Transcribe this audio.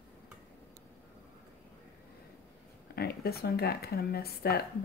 All right, this one got kind of messed up.